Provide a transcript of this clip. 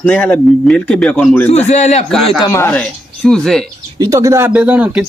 નહીં હાલે મેલ કે બે કોણ મળે. શું છે એટલે ભૂલે તમારે શું છે? ઈ તો કીધું આ બે જણ.